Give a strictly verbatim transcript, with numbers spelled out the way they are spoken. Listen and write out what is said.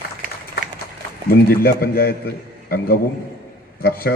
മുൻ ജില്ലാ പഞ്ചായത്ത് അംഗവും കർഷക.